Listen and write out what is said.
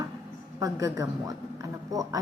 paggagamot. Ano po?